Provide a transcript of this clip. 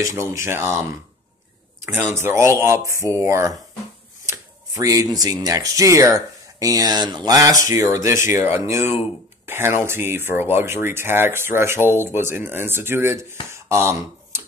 Additional talents. They're all up for free agency next year. And last year or this year, a new penalty for a luxury tax threshold was instituted.